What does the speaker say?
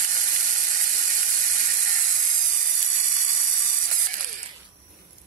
(no speech)